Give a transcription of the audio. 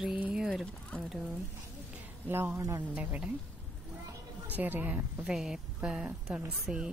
ചെറിയൊരു ലോണുണ്ട് ഇവിടെ. ചെറിയ വേപ്പ്, തുളസി.